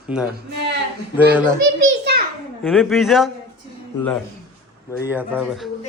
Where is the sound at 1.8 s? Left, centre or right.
Right.